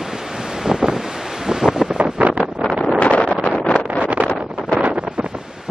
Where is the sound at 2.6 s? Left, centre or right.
Right.